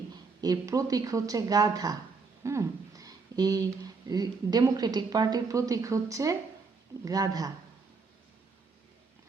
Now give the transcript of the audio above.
এর প্রতীক হচ্ছে গাধা। এই ডেমোক্রেটিক পার্টির প্রতীক হচ্ছে গাধা।